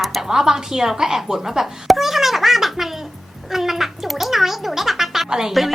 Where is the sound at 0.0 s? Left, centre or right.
Centre.